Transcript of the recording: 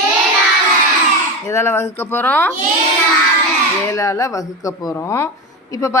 எதால் வகுக்க போகிறோம்? 7ஆல் வகுக்க போகிறோம். இப்போ.